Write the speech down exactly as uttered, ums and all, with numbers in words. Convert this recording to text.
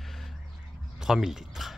trois mille litres.